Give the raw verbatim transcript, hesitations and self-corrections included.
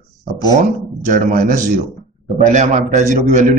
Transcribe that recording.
upon z minus zero. तो पहले हम F dash zero की वैल्यू।